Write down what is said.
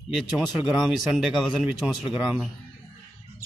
ये 64 ग्राम, इस अंडे का वज़न भी 64 ग्राम है।